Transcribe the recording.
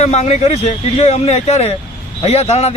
માંગણી કરી છે. ટીડીઓએ અમને અત્યારે હૈયા ધારણા.